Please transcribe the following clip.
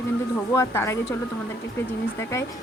কিন্তু ধোবো। আর তার আগে চলো তোমাদেরকে একটা জিনিস দেখাই।